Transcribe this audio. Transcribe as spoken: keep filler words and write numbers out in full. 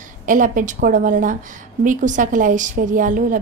ఎలా పెంచుకోవడం వలన మీకు సకల ఐశ్వర్యాలు.